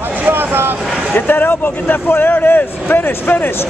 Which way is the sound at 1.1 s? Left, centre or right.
Left.